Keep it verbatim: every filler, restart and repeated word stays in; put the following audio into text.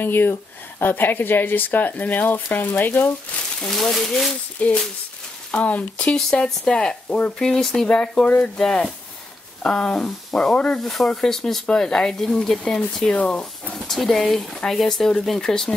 You a package I just got in the mail from Lego, and what it is is um, two sets that were previously backordered that um, were ordered before Christmas, but I didn't get them till today. I guess they would have been Christmas.